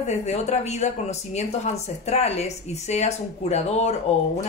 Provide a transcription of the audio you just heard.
Desde otra vida conocimientos ancestrales y seas un curador o una